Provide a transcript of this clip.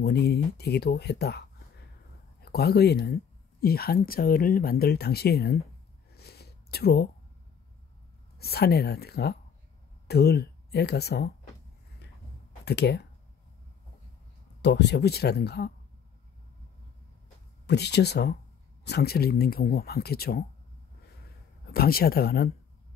원인이 되기도 했다. 과거에는 이 한자어를 만들 당시에는 주로 산에라든가 들에 가서 어떻게 또 쇠붙이라든가 부딪혀서 상처를 입는 경우가 많겠죠. 방치하다가는.